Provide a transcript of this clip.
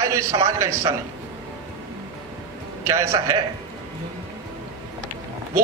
है जो इस समाज का हिस्सा नहीं। क्या ऐसा है? वो